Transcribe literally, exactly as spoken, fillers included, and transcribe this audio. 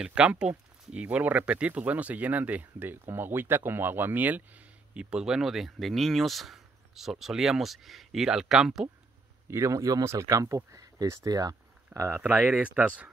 El campo. Y vuelvo a repetir, pues bueno, se llenan de, de como agüita, como aguamiel. Y pues bueno, de, de niños so, solíamos ir al campo, íbamos al campo este, a, a traer estas.